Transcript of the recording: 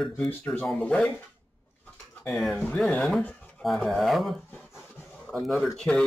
Boosters on the way. And then I have another case.